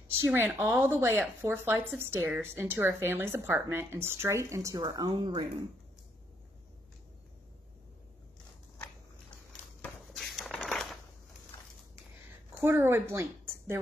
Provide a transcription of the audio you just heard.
She ran all the way up 4 flights of stairs into her family's apartment and straight into her own room. Corderoy blinked. There